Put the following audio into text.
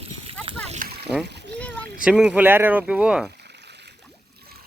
ಹ್ಞೂ, swimming pool ಯಾರ್ಯಾರು ಒಪ್ಪಿವು?